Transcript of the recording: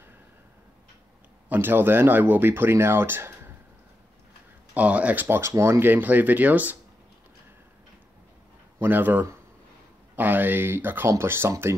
Until then, I will be putting out Xbox One gameplay videos whenever I accomplish something.